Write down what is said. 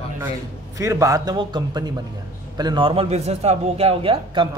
फिर बाद में वो कंपनी बन गया। पहले नॉर्मल बिजनेस था, अब वो क्या हो गया? कंपनी।